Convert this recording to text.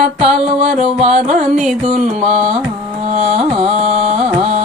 तालवर वारानी धुन मा।